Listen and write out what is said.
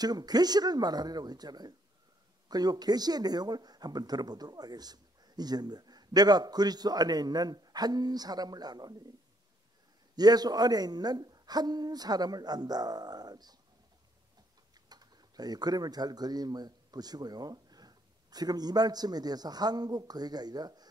지금 계시를 말하리라고 했잖아요. 그리고 계시의 내용을 한번 들어보도록 하겠습니다. 이제입니다. 내가 그리스도 안에 있는 한 사람을 아노니. 예수 안에 있는 한 사람을 안다. 자, 이 그림을 잘 그리면 보시고요. 지금 이 말씀에 대해서 한국 교회가 아니라